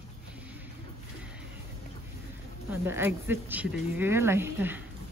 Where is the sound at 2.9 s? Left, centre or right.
Centre.